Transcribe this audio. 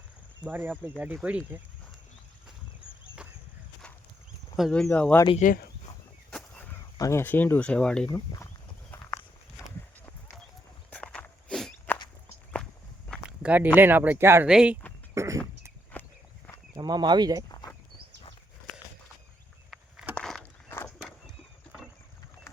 બારે આપણી ગાડી પડી છે. જોઈ લો, આ વાડી છે, અહીંયા સીંડું છે વાડીનું. ગાડી લઈને આપણે ચાર રહી, મામા આવી જાય.